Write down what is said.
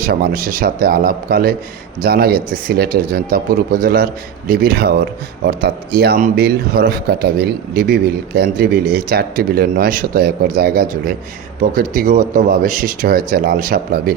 মানুষের সাথে আলাপকালে জানা গেছে, সিলেটের জৈন্তাপুর উপজেলার ডিবির হাওর অর্থাৎ ইয়াম বিল, হরফকাটা বিল, ডিবি বিল, কেন্দ্রি বিল এই চারটি বিলের 900 একর জায়গা জুড়ে প্রকৃতিগতভাবে সৃষ্টি হয়েছে লাল শাপলা বিল।